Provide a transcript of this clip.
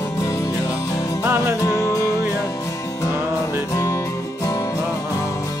Hallelujah, hallelujah.